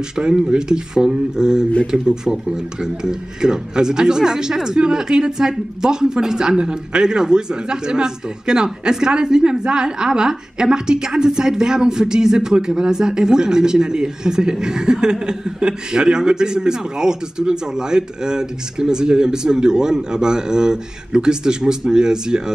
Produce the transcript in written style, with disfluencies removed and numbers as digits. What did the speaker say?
Holstein, richtig, von Mecklenburg-Vorpommern trennt. Ja. Genau. Also unser Geschäftsführer redet seit Wochen von nichts anderem. Ah ja, genau, wo ist er? Und sagt immer, genau, er ist gerade jetzt nicht mehr im Saal, aber er macht die ganze Zeit Werbung für diese Brücke, weil er sagt, er wohnt da nämlich in der Nähe. Ja, die haben wir ein bisschen missbraucht, das tut uns auch leid, das gehen wir sicher hier ein bisschen um die Ohren, aber logistisch mussten wir sie